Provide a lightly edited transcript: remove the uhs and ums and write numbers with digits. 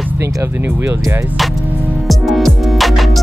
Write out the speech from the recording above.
Think of the new wheels, guys?